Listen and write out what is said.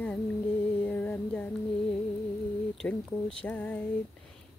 Twinkle shine.